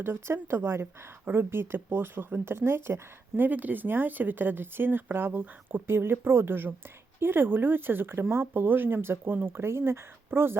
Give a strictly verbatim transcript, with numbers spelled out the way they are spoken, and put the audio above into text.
Продавцем товарів, робіт і послуг в інтернеті не відрізняються від традиційних правил купівлі-продажу і регулюються, зокрема, положенням Закону України про.